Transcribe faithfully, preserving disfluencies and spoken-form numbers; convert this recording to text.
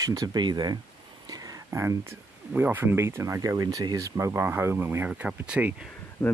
To be there, and we often meet, and I go into his mobile home and we have a cup of tea. The